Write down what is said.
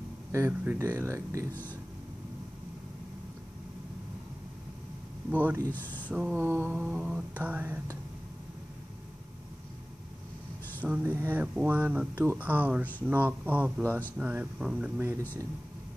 Every day like this. Body is so tired. Just only have 1 or 2 hours knock off last night from the medicine.